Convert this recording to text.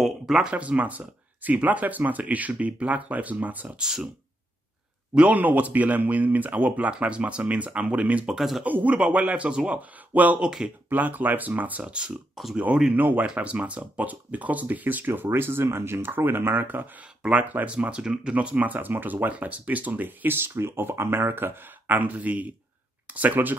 Black Lives Matter. See, Black Lives Matter, it should be Black Lives Matter too. We all know what BLM means and what Black Lives Matter means and what it means, but guys are like, oh, what about white lives as well? Well, okay, Black Lives Matter too, because we already know white lives matter, but because of the history of racism and Jim Crow in America, Black Lives Matter do not matter as much as white lives based on the history of America and the psychological